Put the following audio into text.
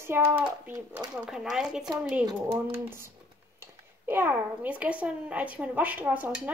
Ja, wie auf meinem Kanal geht es ja um Lego. Und ja, mir ist gestern, als ich meine Waschstraße auseinander